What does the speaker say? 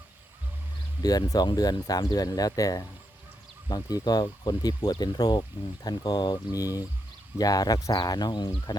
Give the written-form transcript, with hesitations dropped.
เดือน2 เดือน3 เดือนแล้วแต่ บางทีก็คนที่ป่วยเป็นโรคท่านก็มี ยารักษาเนาะข